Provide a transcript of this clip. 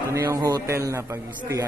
Ito na yung hotel na pag-stay.